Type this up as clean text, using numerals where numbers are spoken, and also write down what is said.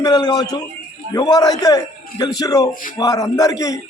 ఎమ్మెల్యేలు కావచ్చు, ఎవరైతే గెలిచిరో వారందరికీ.